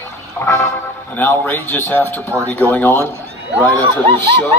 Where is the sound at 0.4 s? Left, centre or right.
Left.